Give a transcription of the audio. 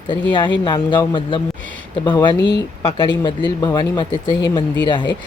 तर हे आहे नांदगावमधलं, तर भवानी पाकाडीमधील भवानी मातेचं हे मंदिर आहे.